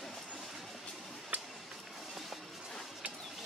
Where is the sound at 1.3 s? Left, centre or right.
Right.